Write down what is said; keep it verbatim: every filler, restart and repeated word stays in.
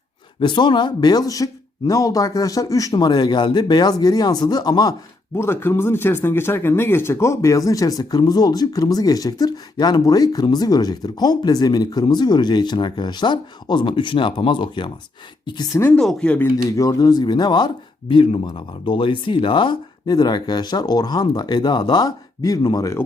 Ve sonra beyaz ışık ne oldu arkadaşlar? üç numaraya geldi. Beyaz geri yansıdı ama burada kırmızının içerisinden geçerken ne geçecek o? Beyazın içerisinde kırmızı olduğu için kırmızı geçecektir. Yani burayı kırmızı görecektir. Komple zemini kırmızı göreceği için arkadaşlar o zaman üçü ne yapamaz? Okuyamaz. İkisinin de okuyabildiği gördüğünüz gibi ne var? bir numara var. Dolayısıyla nedir arkadaşlar? Orhan da Eda da bir numarayı